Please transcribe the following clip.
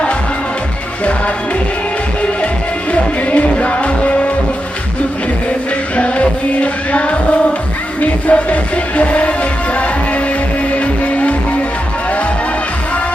จากนี้ แค่มีเรา ทุกคืนไม่เคยเงียบเหงา มีเธอเป็นเสียงเพลงในใจ